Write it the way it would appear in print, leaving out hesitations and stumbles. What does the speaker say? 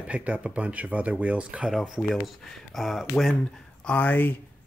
Picked up a bunch of other wheels, cut-off wheels. When I